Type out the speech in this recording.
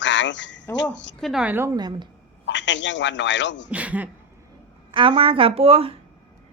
หาง โอ้ ขึ้นหน่อยลงเนี่ยมัน ยังว่าหน่อยลง เอามาค่ะปู่